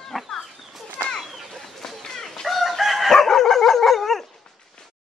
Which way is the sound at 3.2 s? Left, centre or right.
Centre.